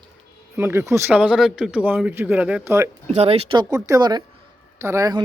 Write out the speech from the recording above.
এমনকি খুচরা বাজারেও একটু একটু কমে বিক্রি করে দেয়। তো যারা স্টক করতে পারে তারা এখন।